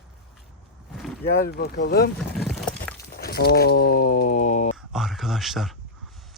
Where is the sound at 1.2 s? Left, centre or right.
Left.